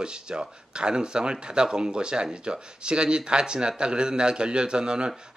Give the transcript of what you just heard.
것이죠. 가능성을 닫아 건 것이 아니죠. 시간이 다 지났다. 그래서 내가 결렬 선언을